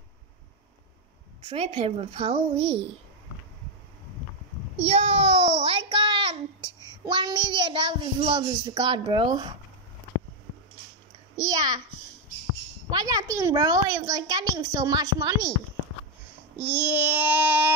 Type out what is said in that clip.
Triple Poly. Yo, I got 1 million dollars God, bro. Yeah. What do you think, bro? If like getting so much money? Yeah.